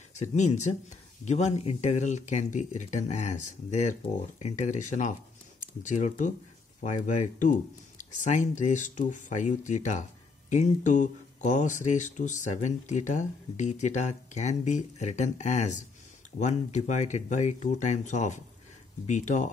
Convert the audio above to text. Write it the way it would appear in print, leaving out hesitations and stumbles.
So it means given integral can be written as, therefore integration of 0 to pi by 2 sin raised to 5 theta into cos raised to 7 theta d theta can be written as 1 divided by 2 times of beta.